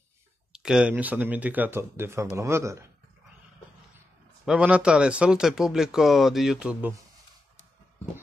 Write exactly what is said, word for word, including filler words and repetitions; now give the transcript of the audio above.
Che mi sono dimenticato di farvelo vedere. Babbo Natale, saluta il pubblico di YouTube.